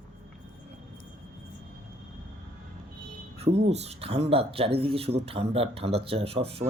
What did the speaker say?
শুধু ঠান্ডা, চারিদিকে শুধু ঠান্ডা ঠান্ডা, সবসময়।